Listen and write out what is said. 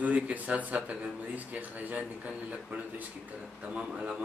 के साथ साथ अगर मरीज़ के अखराजात निकलने लग पड़े तो इसकी तमाम अलामत।